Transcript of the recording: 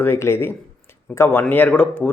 Vehicle ఇది. ఇంకా 1 year కూడా పూర్తి.